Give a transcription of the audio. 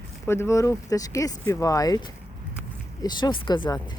По двору пташки співають. І що сказати?